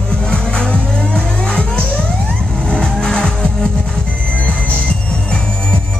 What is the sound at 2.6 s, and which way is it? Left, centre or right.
Vehicle, centre.